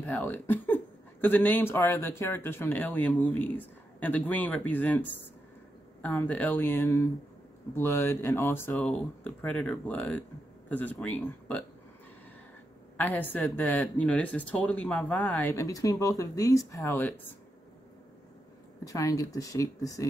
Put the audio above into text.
Palette. Because the names are the characters from the Alien movies, and the green represents the alien blood and also the Predator blood because it's green. But I had said that, you know, this is totally my vibe. And between both of these palettes, I try and get the shape the same.